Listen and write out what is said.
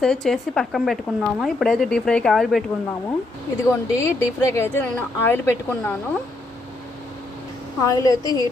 చేసి పక్కన పెట్టుకున్నాము. ఇప్పుడైతే డీప్ ఫ్రైకి ఆయిల్ పెట్టుకుందాము. ఇదిగోండి, డీప్ ఫ్రైకి అయితే నేను ఆయిల్ పెట్టుకున్నాను. ఆయిల్ అయితే హీట్.